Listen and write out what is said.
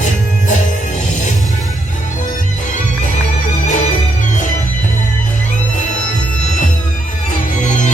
(no speech)